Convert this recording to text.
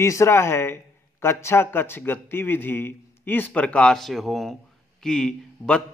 तीसरा है, कक्षा कक्ष गतिविधि इस प्रकार से हो कि